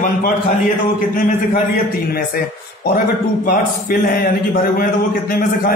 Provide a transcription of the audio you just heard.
1 part खाली है तो वो कितने में से खाली है, 3 में से। और अगर 2 पार्ट्स फिल है यानी कि भरे हुए हैं तो वो कितने में से खाली।